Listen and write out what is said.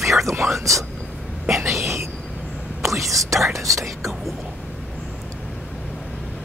If you're the ones in the heat, please try to stay cool.